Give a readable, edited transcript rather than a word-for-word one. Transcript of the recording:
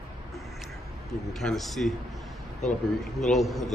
You can kind of see a little of the